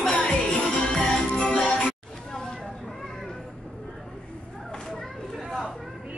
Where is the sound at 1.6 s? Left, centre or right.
Left.